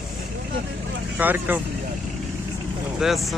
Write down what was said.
Харків, Одеса.